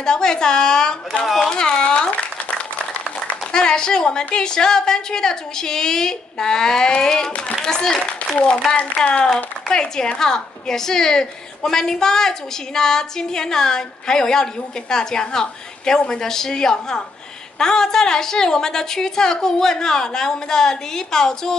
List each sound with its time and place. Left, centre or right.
0.0 s a woman's voice: centre
3.5 s a woman's voice: centre